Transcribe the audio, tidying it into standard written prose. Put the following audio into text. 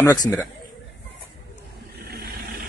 Convex mirror.